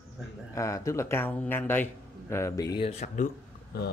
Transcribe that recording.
Tức là cao ngang đây bị sặc nước.